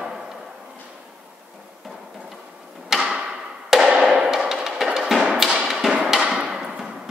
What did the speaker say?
(no speech)